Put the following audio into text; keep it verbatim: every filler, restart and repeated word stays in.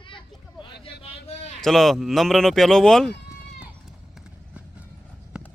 ચલો, નમ્રનો પહેલો બોલ.